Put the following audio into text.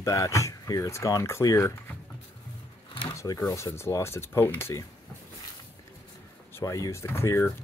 Batch here, it's gone clear. So the girl said it's lost its potency. So I use the clear.